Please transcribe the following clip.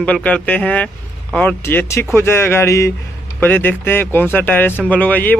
Assemble करते हैं और ये ठीक हो जाएगा गाड़ी। पहले देखते हैं कौन सा टायर असेंबल होगा। ये।